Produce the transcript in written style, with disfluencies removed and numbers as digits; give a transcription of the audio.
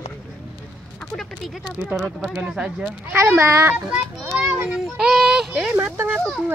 Aku dapat 3 tapi. Tuh taruh tempat Ganes aja. Halo, Mbak. Matang aku buat.